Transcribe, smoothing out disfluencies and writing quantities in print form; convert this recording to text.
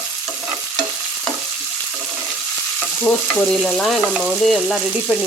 கோஸ் பொரியலெல்லாம் நம்ம வந்து எல்லாம் ரெடி பண்ணி.